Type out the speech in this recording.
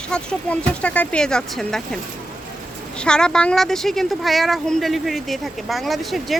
750 টাকায় পেয়ে যাচ্ছেন। দেখেন সারা বাংলাদেশে কিন্তু ভাইয়ারা হোম ডেলিভারি দিয়ে থাকে, বাংলাদেশের যে